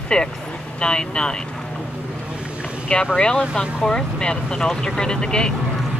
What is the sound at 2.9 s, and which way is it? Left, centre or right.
Speech, left.